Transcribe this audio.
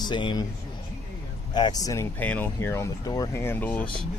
Same accenting panel here on the door handles.